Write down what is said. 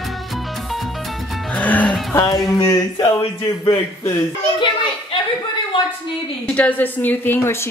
Hi, miss. How was your breakfast? Can't wait. Everybody watch Navy. She does this new thing where she